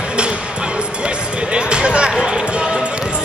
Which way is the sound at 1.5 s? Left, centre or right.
Right.